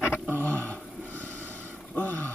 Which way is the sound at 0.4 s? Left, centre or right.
Left.